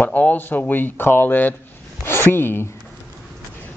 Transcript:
But also we call it phi.